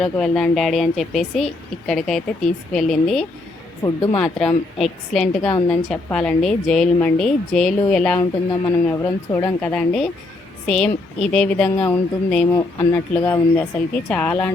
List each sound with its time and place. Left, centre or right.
0.0 s a woman's voice: centre
3.8 s speech: centre
4.2 s a woman's voice: centre